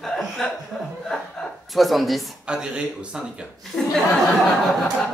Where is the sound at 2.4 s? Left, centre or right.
Centre.